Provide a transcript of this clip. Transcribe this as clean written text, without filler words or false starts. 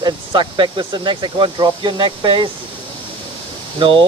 And suck back with the neck. Come on, drop your neck base. No.